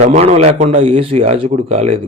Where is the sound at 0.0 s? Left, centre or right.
Right.